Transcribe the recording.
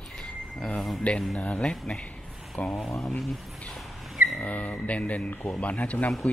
Đèn LED này, có đèn của bản 2.5 Q.